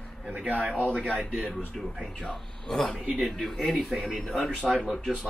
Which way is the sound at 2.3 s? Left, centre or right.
Centre.